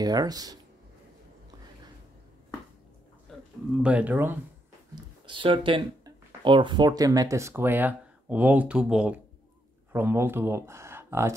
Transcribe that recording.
Years. Bedroom, 13 or 14 meter square, wall to wall, from wall to wall.